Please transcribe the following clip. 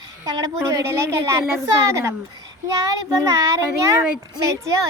ഞങ്ങളുടെ പുതിയ വീഡിയോയിലേക്ക് എല്ലാവർക്കും സ്വാഗതം. ഞാനിപ്പോൾ നാരങ്ങ വെച്ച്.